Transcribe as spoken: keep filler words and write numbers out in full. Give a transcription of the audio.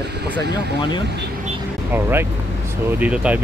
Ko sa inyo kung ano yun. Alright. So dito tayo.